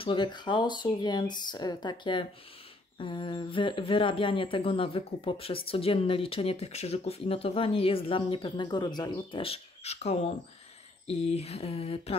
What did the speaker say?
Człowiek chaosu, więc takie wyrabianie tego nawyku poprzez codzienne liczenie tych krzyżyków i notowanie jest dla mnie pewnego rodzaju też szkołą i